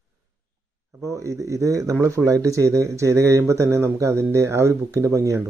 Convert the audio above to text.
അപ്പോൾ ഇത് നമ്മൾ ഫുള്ളായിട്ട് ചെയ്ത് കഴിയുമ്പോൾ തന്നെ നമുക്ക് അതിന്റെ ആ ഒരു ബുക്കിന്റെ ഭംഗിയുണ്ടോ.